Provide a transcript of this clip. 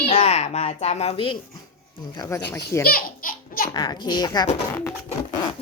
มาจะมาวิ่ง เขาก็จะมาเขียน โอเคครับ